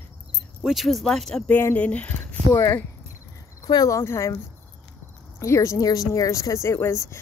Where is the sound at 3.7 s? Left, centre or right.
Left.